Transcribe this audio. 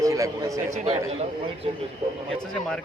लागवडीचं आहे. याचं जे मार्केट.